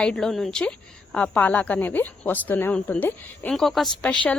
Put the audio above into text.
సైడ్లో నుంచి పాలాక్ అనేవి వస్తూనే ఉంటుంది. ఇంకొక స్పెషల్.